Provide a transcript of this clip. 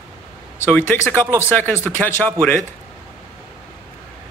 So it takes a couple of seconds to catch up with it.